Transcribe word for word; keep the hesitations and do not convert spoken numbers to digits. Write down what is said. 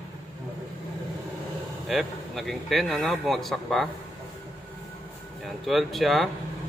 F, naging ten, ano, bumagsak ba? Yan, twelve siya.